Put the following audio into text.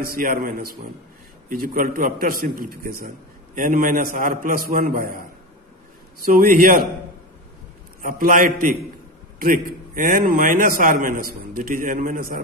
NCR minus 1 is equal to, after simplification, n minus r plus 1 by r. So we here apply trick n minus r minus 1, that is n minus r.